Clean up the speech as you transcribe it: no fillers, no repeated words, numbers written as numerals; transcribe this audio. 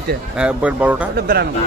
হ্যাঁ, বড়টা? ওটা 92।